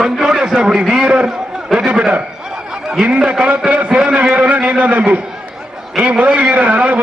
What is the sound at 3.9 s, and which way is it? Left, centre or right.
A man's voice, right.